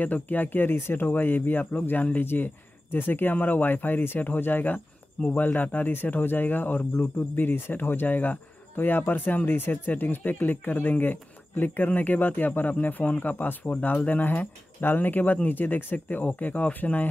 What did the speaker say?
तो क्या क्या रीसेट होगा ये भी आप लोग जान लीजिए। जैसे कि हमारा वाईफाई रीसेट हो जाएगा, mobile data reset हो जाएगा और ब्लूटूथ भी रीसेट हो जाएगा। तो यहाँ पर से हम रीसेट सेटिंग्स पे क्लिक कर देंगे। क्लिक करने के बाद यहाँ पर अपने फ़ोन का पासवर्ड डाल देना है। डालने के बाद नीचे देख सकते हैं ओके का ऑप्शन आया।